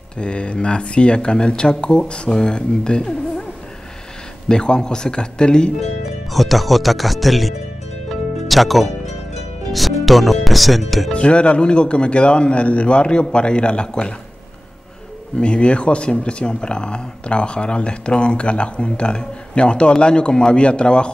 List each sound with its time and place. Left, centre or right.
0.2 s speech: left
4.5 s speech: left
6.3 s speech: centre
11.1 s speech: left
15.3 s speech: left